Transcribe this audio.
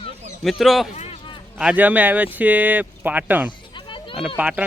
મિત્રો, આજે અમે આવ્યા છીએ પાટણ અને પાટણ.